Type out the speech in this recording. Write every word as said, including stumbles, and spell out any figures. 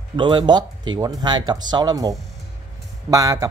Đối với bot thì quánh hai cặp sáu lá một, ba cặp.